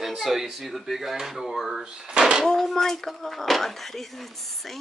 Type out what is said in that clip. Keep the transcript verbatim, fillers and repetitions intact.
And so you see the big iron doors. Oh my God, that is insane.